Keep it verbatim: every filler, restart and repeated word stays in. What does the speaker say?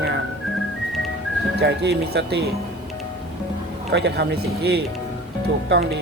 งาม จิตใจที่มีสติ ก็จะทำในสิ่งที่ถูกต้องดี